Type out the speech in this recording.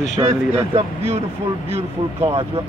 This is a beautiful, beautiful cause. We're